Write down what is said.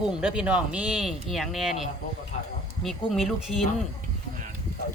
กุ้งเด้อพี่น้องมีอีหยังแน่นี่ มีกุ้งมีลูกชิ้น